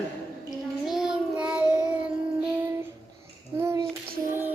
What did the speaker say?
Minel mülki.